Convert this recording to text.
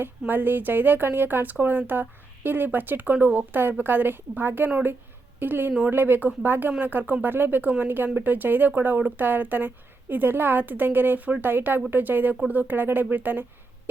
ಮಲ್ಲಿ ಜಯದೇವ್ ಕಣ್ಣಿಗೆ ಕಾಣಿಸ್ಕೊಳ್ಳೋದಂತ ಇಲ್ಲಿ ಬಚ್ಚಿಟ್ಕೊಂಡು ಹೋಗ್ತಾ ಇರಬೇಕಾದ್ರೆ ಭಾಗ್ಯ ನೋಡಿ ಇಲ್ಲಿ ನೋಡಲೇಬೇಕು, ಭಾಗ್ಯಮ್ಮನ ಕರ್ಕೊಂಡು ಬರಲೇಬೇಕು ಮನೆಗೆ ಅಂದ್ಬಿಟ್ಟು ಜಯದೇವ್ ಕೂಡ ಹುಡುಕ್ತಾ ಇರ್ತಾನೆ. ಇದೆಲ್ಲ ಆಗ್ತಿದ್ದಂಗೆ ಫುಲ್ ಟೈಟ್ ಆಗಿಬಿಟ್ಟು ಜಯದೇವ್ ಕುಡಿದು ಕೆಳಗಡೆ ಬೀಳ್ತಾನೆ.